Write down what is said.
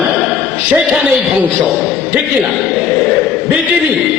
সেখানেই ধ্বংস, ঠিক কিনা? বিটিভি।